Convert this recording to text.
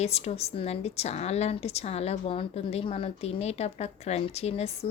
Taste వస్తుందండి. చాలా అంటే చాలా బాగుంటుంది. మనం తినేటప్పుడు ఆ క్రంచీనెస్,